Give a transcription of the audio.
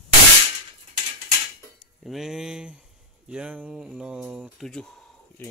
Ini yang 07, yang